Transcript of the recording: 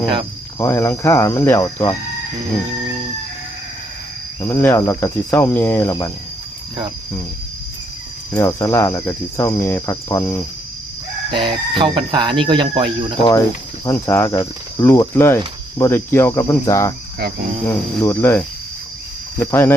ครับ ขอให้หลังคามันแล้วตัว อืม ให้มันแล้วแล้วก็สิเซาเมละบัดนี้ ครับ แล้วศาลาแล้วก็สิเซาเมพักผ่อน แต่เข้าพรรษานี่ก็ยังปล่อยอยู่นะครับ ปล่อยพรรษาก็หลุดเลยบ่ได้เกี่ยวกับพรรษา ครับผม หลุดเลยในภายใน